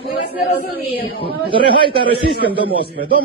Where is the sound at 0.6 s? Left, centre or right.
Left.